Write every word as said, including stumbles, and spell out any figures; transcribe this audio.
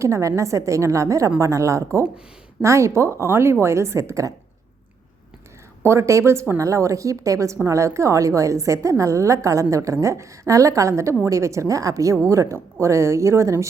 நான் வெண்ணெய் சேர்த்தீங்கன்னாலுமே ரொம்ப நல்லாயிருக்கும். நான் இப்போது ஆலிவ் ஆயில் சேர்த்துக்கிறேன். ஒரு டேபிள் ஸ்பூன், நல்லா ஒரு heap table spoon அளவுக்கு ஆலிவ் ஆயில் சேர்த்து நல்லா கலந்து விட்டுருங்க. நல்லா கலந்துட்டு மூடி வச்சுருங்க. அப்படியே ஊறட்டும் ஒரு இருபது நிமிஷம்.